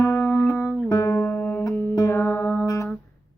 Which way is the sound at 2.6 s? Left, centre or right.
Left.